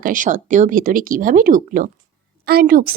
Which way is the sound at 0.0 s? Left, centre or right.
Right.